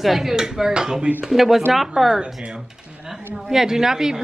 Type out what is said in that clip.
Like it was burnt. Don't be. It was not burnt. Ham. Yeah, do not be.